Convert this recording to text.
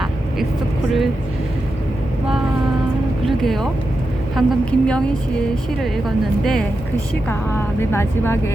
엑스코를. 와, 그러게요. 방금 김명희 씨의 시를 읽었는데 그 시가 맨 마지막에.